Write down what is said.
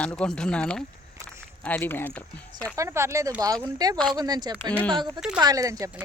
అనుకుంటున్నాను. అది మ్యాటర్. చెప్పండి, పర్లేదు. బాగుంటే బాగుందని చెప్పండి, బాగోకపోతే బాగలేదని చెప్పండి.